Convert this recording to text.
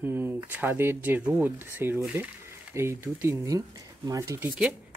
ছাদের যে রোদ, সেই রোদে এই 2-3 দিন মাটিটিকে।